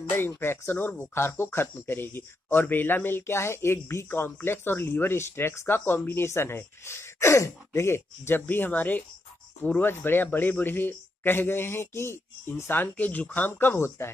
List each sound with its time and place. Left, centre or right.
0.3 s speech: left